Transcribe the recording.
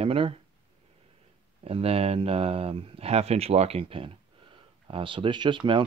Diameter, and then half-inch locking pin. So this just mounts.